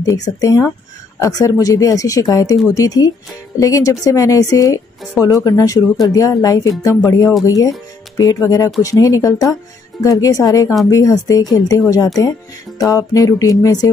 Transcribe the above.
देख सकते हैं आप, अक्सर मुझे भी ऐसी शिकायतें होती थी, लेकिन जब से मैंने इसे फॉलो करना शुरू कर दिया लाइफ एकदम बढ़िया हो गई है। पेट वगैरह कुछ नहीं निकलता, घर के सारे काम भी हंसते खेलते हो जाते हैं। तो आप अपने रूटीन में इसे